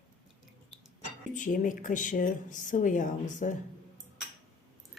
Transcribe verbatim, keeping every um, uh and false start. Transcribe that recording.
üç yemek kaşığı sıvı yağımızı.